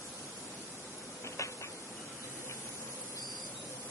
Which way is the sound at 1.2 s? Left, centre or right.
Left.